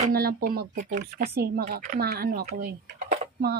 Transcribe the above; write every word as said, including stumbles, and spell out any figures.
Ko na lang po magpo-post kasi maka, maano ako eh. Maka